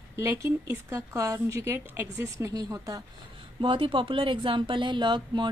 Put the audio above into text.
लेकिन इसका conjugate exist नहीं होता। बहुत ही पॉपुलर एग्जाम्पल है लॉग।